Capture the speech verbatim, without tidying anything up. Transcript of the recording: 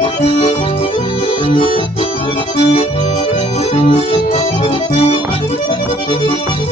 (no speech)